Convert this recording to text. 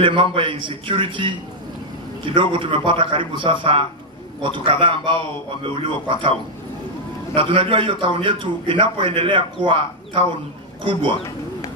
Ile mambo ya insecurity kidogo tumepata karibu sasa watu kadhaa ambao wameuliwa kwa town, na tunajua hiyo town yetu inapoendelea kuwa town kubwa.